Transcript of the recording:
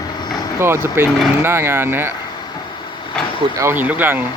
ก็จะเป็นหน้างานนะฮะ ขุดเอาหินลูกรัง